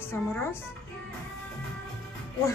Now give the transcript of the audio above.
В самый раз. Ой,